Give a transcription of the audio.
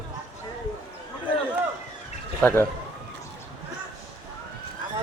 টাকা।